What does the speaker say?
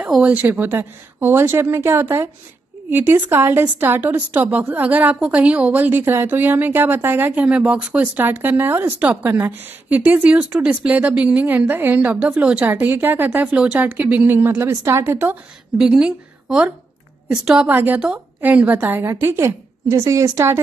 Oval shape होता है। Oval shape में क्या होता है, it is called start और स्टॉप बॉक्स। अगर आपको कहीं ओवल दिख रहा है तो ये हमें क्या बताएगा कि हमें बॉक्स को स्टार्ट करना है और स्टॉप करना है। It is use to display the beginning and the end of the flow chart. ये क्या करता है, फ्लो चार्ट की बिगनिंग मतलब स्टार्ट है तो बिगनिंग और स्टॉप आ गया तो एंड बताएगा, ठीक है। जैसे ये स्टार्ट है।